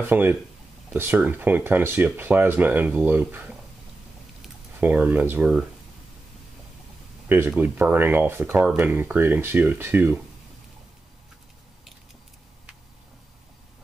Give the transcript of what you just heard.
Definitely at a certain point kind of see a plasma envelope form as we're basically burning off the carbon and creating CO2.